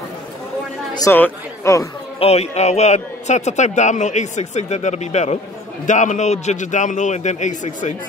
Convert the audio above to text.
So, well, type Domino 866, that'll be better. Domino, Ginger Domino, and then 866.